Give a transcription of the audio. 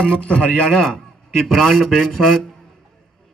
मुक्त हरियाणा की brand ambassador.